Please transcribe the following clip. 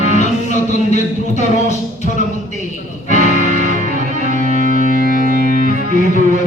ನನ್ನ ತಂದೆ ಧೃತರಾಷ್ಟ್ರನ ಮುಂದೆ. ಇದು.